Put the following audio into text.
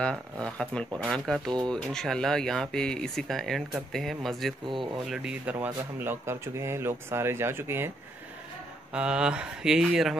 ख़त्मुल कुरान का। तो इंशाअल्लाह यहाँ पे इसी का एंड करते हैं। मस्जिद को ऑलरेडी दरवाज़ा हम लॉक कर चुके हैं, लोग सारे जा चुके हैं। यही।